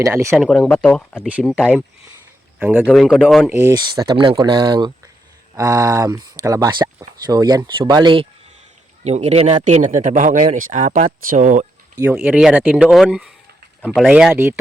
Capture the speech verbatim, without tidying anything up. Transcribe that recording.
Pinaalisan ko ng bato. At the same time, ang gagawin ko doon is tatamnan ko ng um, kalabasa. So yan, so bali, yung area natin na tinatrabaho ngayon is apat. So yung area natin doon, ampalaya dito.